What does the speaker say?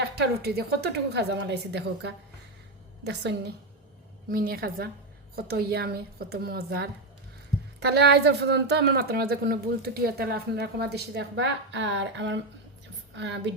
একটা রুটি দিয়ে কতটুকু খাজা মালাইছি দেখো কা, দেখছেন নি মিনি খাজা কত ইয়ামি, কত মজার। তাহলে আজ পর্যন্ত আমার মাথার মাঝে কোনো ভুল ত্রুটি হয় তাহলে আপনারা ক্ষমা দৃষ্টি দেখবা। আর আমার।